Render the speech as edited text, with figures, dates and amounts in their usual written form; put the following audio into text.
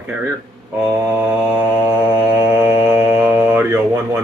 Carrier. Audio 1 1.